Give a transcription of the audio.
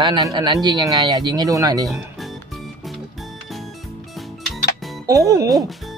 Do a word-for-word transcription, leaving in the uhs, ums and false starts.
อันนั้นอันนั้นยิงยังไงอ่ะยิงให้ดูหน่อยดิ โอ้โห